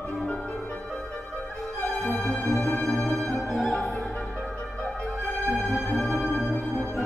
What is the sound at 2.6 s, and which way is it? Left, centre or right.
Music, left.